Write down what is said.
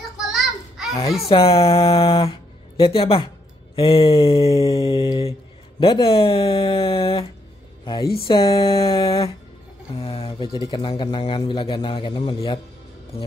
Aisyah. Lihat ya, Abah. Dadah. Aisyah. Nah, jadi kenang-kenangan bila ganal kena melihat.